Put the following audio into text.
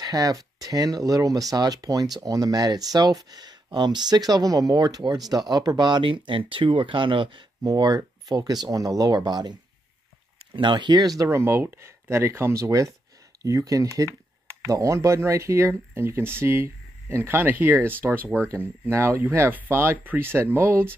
Have 10 little massage points on the mat itself. 6 of them are more towards the upper body and 2 are kind of more focused on the lower body. Now here's the remote that it comes with. You can hit the on button right here and you can see and kind of here it starts working. Now you have 5 preset modes.